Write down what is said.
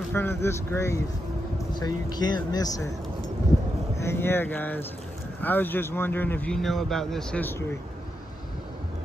In front of this grave, so you can't miss it. And yeah, guys, I was just wondering if you know about this history.